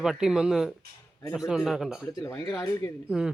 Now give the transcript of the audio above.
പട്ടിയും വന്ന് പ്രശ്നം ഉണ്ടാക്കണ്ട. വിടത്തില്ല, ഭയങ്കര ആരോഗ്യം ഇതിന്.